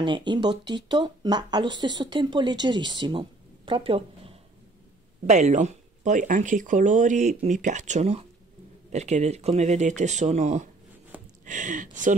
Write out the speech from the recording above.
Imbottito, ma allo stesso tempo leggerissimo, proprio bello. Poi anche i colori mi piacciono, perché come vedete sono